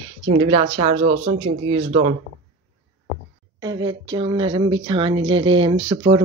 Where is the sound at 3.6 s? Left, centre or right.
Centre.